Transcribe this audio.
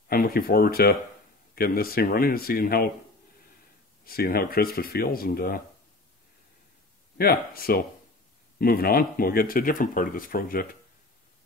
I'm looking forward to getting this thing running and seeing how crisp it feels. And yeah, so moving on, we'll get to a different part of this project.